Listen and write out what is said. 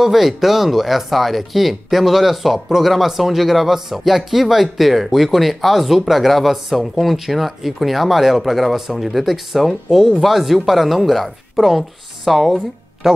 Aproveitando essa área aqui, temos, olha só, programação de gravação. E aqui vai ter o ícone azul para gravação contínua, ícone amarelo para gravação de detecção ou vazio para não grave. Pronto, salve. Então,